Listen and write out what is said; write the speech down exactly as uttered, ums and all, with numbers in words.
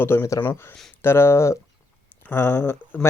होतो मित्रांनो. तर.